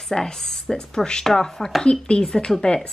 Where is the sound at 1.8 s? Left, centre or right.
Left.